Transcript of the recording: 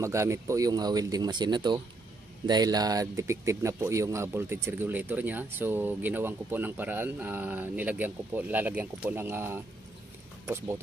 Magamit po yung welding machine na to dahil defective na po yung voltage regulator niya. So ginawan ko po ng paraan, lalagyan ko po ng push button.